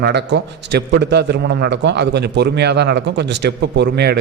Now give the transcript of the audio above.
நடக்கும். ஸ்டெப் எடுத்தால் திருமணம் நடக்கும். அது கொஞ்சம் பொறுமையாக தான் நடக்கும். கொஞ்சம் ஸ்டெப்பு பொறுமையாக.